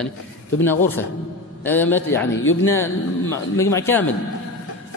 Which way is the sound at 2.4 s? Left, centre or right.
Left.